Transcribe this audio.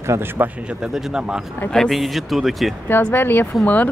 Canto, acho bastante até da Dinamarca. Aí vende de tudo aqui. Tem umas velhinhas fumando.